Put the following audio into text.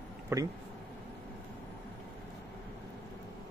பிடிங்க.